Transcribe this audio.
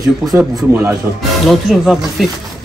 Je préfère bouffer mon argent. Non, tu ne vas pas bouffer.